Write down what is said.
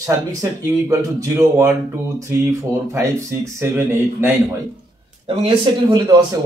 সার্বিক set U equal to 0 1 2 3 4 5 6 7 8 9 হয় এবং এস সেটের ভ্যালু দেওয়া আছে।